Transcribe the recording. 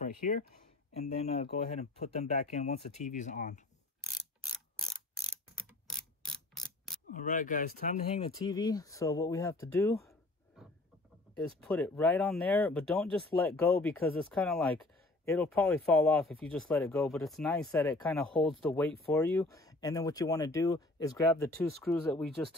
Right here, and then go ahead and put them back in once the TV's on. All right, guys, time to hang the TV. So what we have to do is put it right on there, but don't just let go because it's kind of like, it'll probably fall off if you just let it go, but it's nice that it kind of holds the weight for you. And then what you want to do is grab the two screws that we just